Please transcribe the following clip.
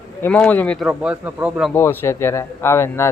એમાં હું છે મિત્રો, બસનો પ્રોબ્લેમ બહુ છે અત્યારે, આવે ને ના.